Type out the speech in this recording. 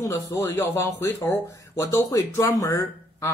用的所有的药方，回头我都会专门。